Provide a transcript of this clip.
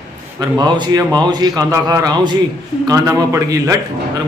और मावशी है मावशी कांदा खार आवशी, कांदा में पड़ गई लट। और।